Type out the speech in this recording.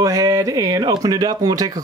Go ahead and open it up and we'll take a